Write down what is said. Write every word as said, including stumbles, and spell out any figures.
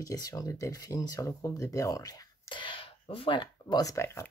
Question de Delphine sur le groupe de Bérangère. Voilà, bon, c'est pas grave.